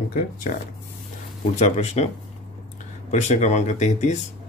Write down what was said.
4. पुढचा प्रश्न, प्रश्न क्रमांक 33.